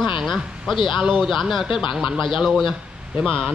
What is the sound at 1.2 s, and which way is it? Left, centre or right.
Speech, centre.